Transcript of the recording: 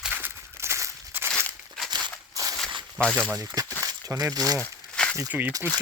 맞아, 맞아. 그 전에도 이쪽 입구.